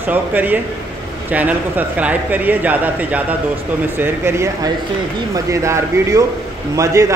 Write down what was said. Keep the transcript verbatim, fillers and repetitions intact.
शौक करिए, चैनल को सब्सक्राइब करिए, ज़्यादा से ज़्यादा दोस्तों में शेयर करिए। ऐसे ही मज़ेदार वीडियो, मज़ेदार।